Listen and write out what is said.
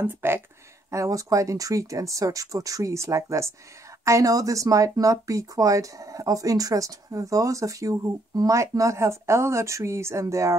Back, and I was quite intrigued and searched for trees like this. I know this might not be quite of interest to those of you who might not have elder trees in their